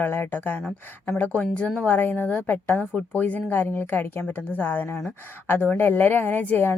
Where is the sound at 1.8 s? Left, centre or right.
Left.